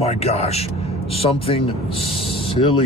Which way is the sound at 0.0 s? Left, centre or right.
Centre.